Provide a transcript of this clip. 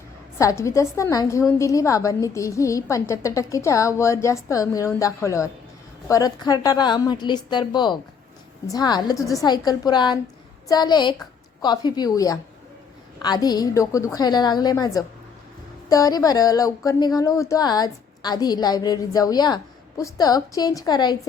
सातवीत असताना घेऊन दिली बाबांनी, तीही 75%च्या वर जास्त मिळवून दाखवल्यावर. परत खरटारा म्हटलीस तर बघ. झालं तुझं सायकल पुराण. चल एक कॉफी पिऊया. आधी डोकं दुखायला लागलंय माझं. तरी बरं लवकर निघालो होतो आज. आधी लायब्ररीत जाऊया, पुस्तक चेंज करायचं.